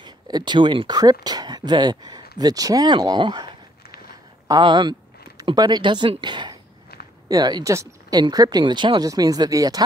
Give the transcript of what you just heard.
to encrypt the channel, but it doesn't, you know, just encrypting the channel just means that the